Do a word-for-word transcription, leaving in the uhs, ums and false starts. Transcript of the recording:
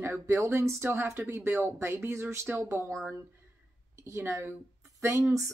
You know, buildings still have to be built, babies are still born, you know, things.